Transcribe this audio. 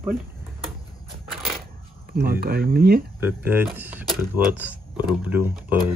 Помогай мне. По 5, по 20, по рублю, по